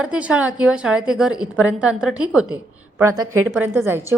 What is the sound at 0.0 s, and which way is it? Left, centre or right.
A woman's voice, centre.